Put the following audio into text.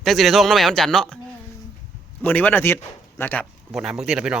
จั่งสิได้ส่งเนาะแม่ วันจันทร์เนาะ แม่น มื้อนี้วันอาทิตย์นะครับ บ่นำเบิ่งติล่ะพี่น้อง